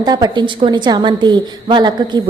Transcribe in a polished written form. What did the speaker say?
అంతా పట్టించుకొని చామంతి వాళ్ళక్కకి.